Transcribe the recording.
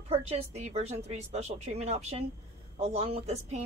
Purchase the version 3 special treatment option along with this paint.